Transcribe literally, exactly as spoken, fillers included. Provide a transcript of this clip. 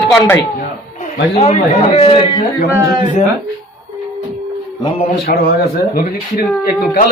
কোন ভাই? কেমন ওষুধ দিছে? লম্বা মানুষ খাড়া হয়ে গেছে। একদম কালো।